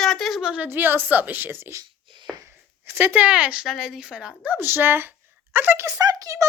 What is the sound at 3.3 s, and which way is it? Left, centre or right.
Speech, right.